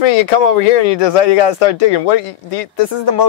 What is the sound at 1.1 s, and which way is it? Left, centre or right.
Speech, left.